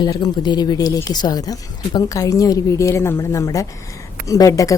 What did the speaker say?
എല്ലാവർക്കും പുതിയൊരു വീഡിയോയിലേക്ക് സ്വാഗതം. അപ്പം കഴിഞ്ഞ ഒരു വീഡിയോയിൽ നമ്മൾ നമ്മുടെ ബെഡൊക്കെ